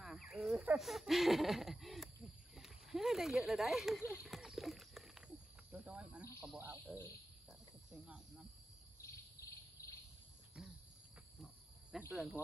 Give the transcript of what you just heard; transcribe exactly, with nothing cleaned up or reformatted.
เออ ได้เยอะเลยได้ ตัวน้อยมันก็บ่เอาเออ ใส่เงามัน นะเตือนหัว